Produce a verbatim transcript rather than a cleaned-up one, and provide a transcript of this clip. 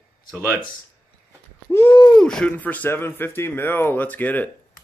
So let's... Woo! Shooting for seven fifty mil. Let's get it.